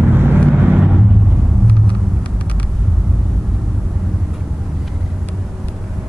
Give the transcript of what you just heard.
(no speech)